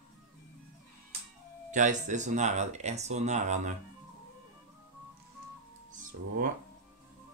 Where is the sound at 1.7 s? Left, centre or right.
Right.